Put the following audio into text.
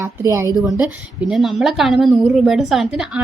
രാത്രി ആയതുകൊണ്ട്. പിന്നെ നമ്മളെ കാണുമ്പോൾ 100 രൂപയുടെ സാധനത്തിന്.